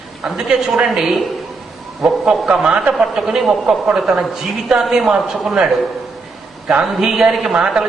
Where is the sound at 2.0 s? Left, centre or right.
Centre.